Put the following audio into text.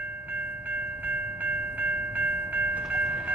(no speech)